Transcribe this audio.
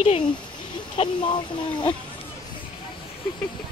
Speeding 10 miles an hour.